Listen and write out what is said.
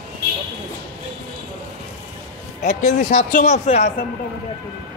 1 KG 700 মাপছে, আছে মোটামুটি 1 KG.